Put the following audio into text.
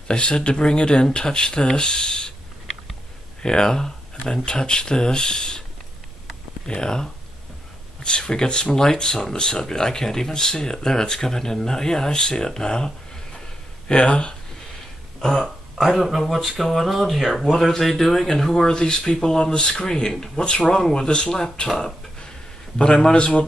They said to bring it in, touch this. Yeah, and then touch this. Yeah. Let's see if we get some lights on the subject. I can't even see it. There, it's coming in now. Yeah, I see it now. Yeah. I don't know what's going on here. What are they doing and who are these people on the screen? What's wrong with this laptop? But I might as well